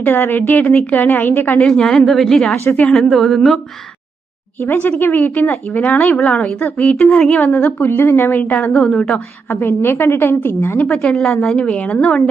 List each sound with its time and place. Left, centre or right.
0.0 s a woman's voice: left
1.6 s a woman's voice: centre
4.6 s a woman's voice: left
9.5 s a woman's voice: left
10.8 s a woman's voice: left
11.0 s a woman's voice: centre